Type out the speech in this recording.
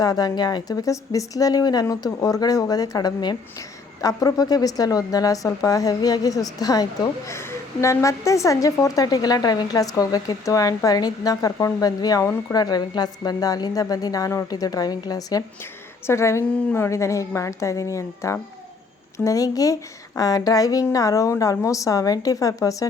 ಆದಂಗೆ ಆಯಿತು. Because ಬಿಸಿಲಲ್ಲಿ ನಾನು ಹೊರಗಡೆ ಹೋಗೋದೇ ಕಡಿಮೆ. ಅಪರೂಪಕ್ಕೆ ಬಿಸಿಲಲ್ಲಿ ಹೋದ್ನಲ್ಲ, ಸ್ವಲ್ಪ ಹೆವಿಯಾಗಿ ಸುಸ್ತಾಯಿತು. ನಾನು ಮತ್ತೆ ಸಂಜೆ 4:30ಗೆಲ್ಲ ಡ್ರೈವಿಂಗ್ ಕ್ಲಾಸ್ಗೆ ಹೋಗಬೇಕಿತ್ತು. ಆ್ಯಂಡ್ ಪರಿಣಿತ್ನ ಕರ್ಕೊಂಡು ಬಂದ್ವಿ, ಅವನು ಕೂಡ ಡ್ರೈವಿಂಗ್ ಕ್ಲಾಸ್ಗೆ ಬಂದ. ಅಲ್ಲಿಂದ ಬಂದು ನಾನು ಹೊರಟಿದ್ದು ಡ್ರೈವಿಂಗ್ ಕ್ಲಾಸ್ಗೆ. ಸೊ ಡ್ರೈವಿಂಗ್ ನೋಡಿ ನಾನು ಹೇಗೆ ಮಾಡ್ತಾಯಿದ್ದೀನಿ ಅಂತ. ನನಗೆ ಡ್ರೈವಿಂಗ್ನ ಅರೌಂಡ್ ಆಲ್ಮೋಸ್ಟ್ 75%